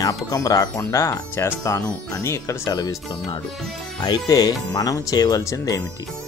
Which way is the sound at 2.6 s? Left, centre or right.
Left.